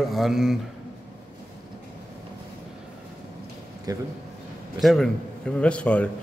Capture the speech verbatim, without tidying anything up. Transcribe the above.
An Kevin? Kevin, Kevin Westphal.